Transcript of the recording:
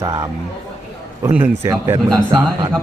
3 โอ้ 183,000